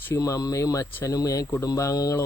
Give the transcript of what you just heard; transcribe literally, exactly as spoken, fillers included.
അമ്മയും അച്ഛനും ഞാൻ കുടുംബാംഗങ്ങളും.